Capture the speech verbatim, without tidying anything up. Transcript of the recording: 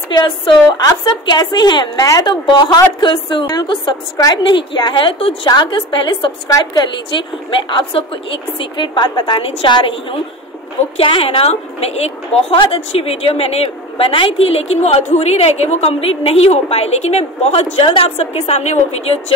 सो आप सब कैसे हैं? मैं तो बहुत खुश हूँ। चैनल को सब्सक्राइब नहीं किया है तो जाकर पहले सब्सक्राइब कर लीजिए। मैं आप सबको एक सीक्रेट बात बताने जा रही हूँ। वो क्या है ना, मैं एक बहुत अच्छी वीडियो मैंने बनाई थी लेकिन वो अधूरी रह गई, वो कंप्लीट नहीं हो पाई। लेकिन मैं बहुत जल्द आप सबके सामने वो वीडियो।